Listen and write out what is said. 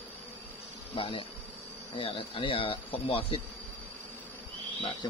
បាទនេះអានេះហ្វុកម៉ូអាស៊ីតបាទ។